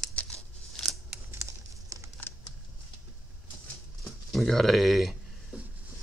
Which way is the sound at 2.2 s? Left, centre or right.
Left.